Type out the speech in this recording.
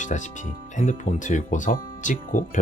보시다시피 핸드폰 들고서 찍고.